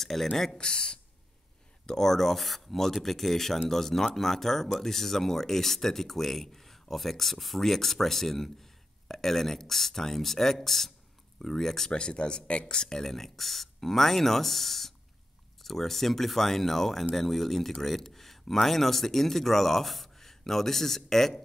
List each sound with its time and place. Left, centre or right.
0.0 s speech: centre
0.6 s speech: centre
11.9 s speech: left